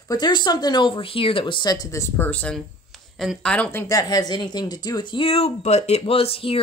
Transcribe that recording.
But there's something over here that was said to this person, and I don't think that has anything to do with you, but it was here.